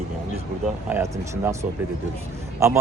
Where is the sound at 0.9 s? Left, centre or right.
Centre.